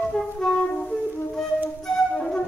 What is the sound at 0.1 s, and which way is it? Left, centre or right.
Music, centre.